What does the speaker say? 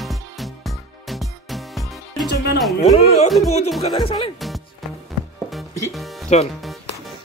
नीचे मैं ना हूँ। वो तो बुका जाएगा साले। चल।